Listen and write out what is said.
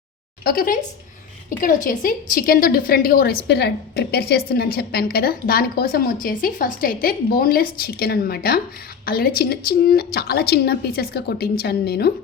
Okay friends, ఇక్కడ వచ్చేసి చికెన్తో డిఫరెంట్గా ఒక రెసిపీ ప్రిపేర్ చేస్తున్నాను చెప్పాను కదా. దానికోసం వచ్చేసి ఫస్ట్ అయితే బోన్లెస్ చికెన్ అనమాట. ఆల్రెడీ చిన్న చిన్న చాలా చిన్న పీసెస్గా కొట్టించాను నేను.